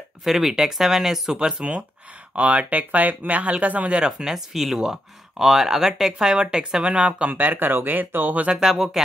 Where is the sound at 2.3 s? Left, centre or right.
Right.